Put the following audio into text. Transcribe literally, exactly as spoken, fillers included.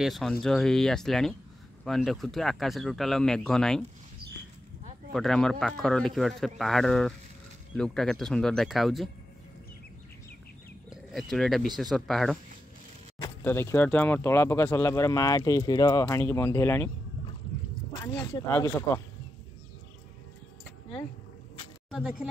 ସଞ୍ଜ ହେଇ ଆସିଲାଣି, ଆପଣ ଦେଖୁଥିବେ ଆକାଶରେ ଟୋଟାଲ ଆଉ ମେଘ ନାହିଁ। ଏପଟରେ ଆମର ପାଖର ଦେଖିପାରୁଥିବେ ପାହାଡ଼ର ଲୁକ୍ଟା କେତେ ସୁନ୍ଦର ଦେଖାଯାଉଛି। ଆକ୍ଚୁଆଲି ଏଇଟା ବିଶେଶ୍ୱର ପାହାଡ଼। ତ ଦେଖିପାରୁଥିବେ ଆମର ତଳା ପକା ସରିଲା ପରେ ମା ଏଠି ହିଡ଼ ହାଣିକି ବନ୍ଧେଇଲାଣି। ଆଉ କିସ କହ? ଦେଖିଲେ।